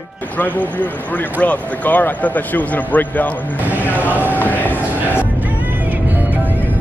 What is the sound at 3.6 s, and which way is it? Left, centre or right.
Speech, right.